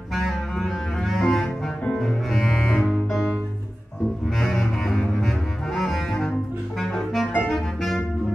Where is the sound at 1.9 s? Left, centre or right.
Centre.